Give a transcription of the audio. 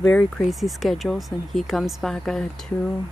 Very crazy schedules, and he comes back at 2.